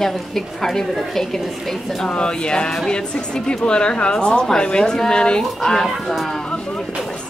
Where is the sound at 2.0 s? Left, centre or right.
Left.